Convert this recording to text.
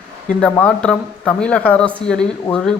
இந்த மாற்றம் தமிழக அரசியலில் ஒரு.